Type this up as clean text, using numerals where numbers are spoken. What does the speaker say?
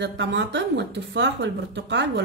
الطماطم والتفاح والبرتقال.